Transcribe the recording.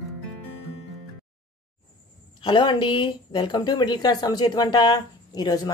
Hello అండి, welcome to middle class అమ్మచేతి వంట. ఈరోజు